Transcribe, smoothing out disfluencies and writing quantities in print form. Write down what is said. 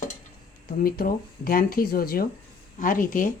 તો મિત્રો, ધ્યાનથી જોજો, આ રીતે.